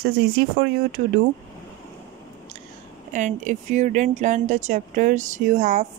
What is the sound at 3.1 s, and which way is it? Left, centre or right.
Speech, right.